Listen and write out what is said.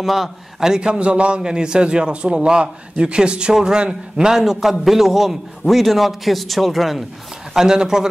And he comes along and he says, Ya Rasulullah, you kiss children. Ma nuqabbiluhum. We do not kiss children. And then the Prophet